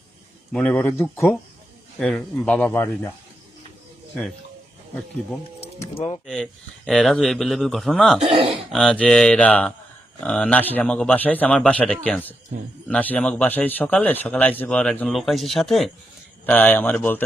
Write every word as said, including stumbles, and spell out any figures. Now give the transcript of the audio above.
মনে বড় দুঃখ, এর বাবা বাড়ি না। এই আর কি বল। এ, রাজু এভেলেবেল ঘটনা আহ, যে এরা আহ, নাসির আমাকে বাসায় আইছে, আমার বাসাটা কে আনছে। নাসির আমাকে বাসায় সকালে সকালে আইসে পর একজন লোক আইছে সাথে, তাই আমার বলতে।